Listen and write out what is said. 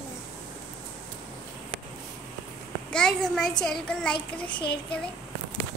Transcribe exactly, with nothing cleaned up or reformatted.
Guys हमारे channel को like करें, शेयर करें।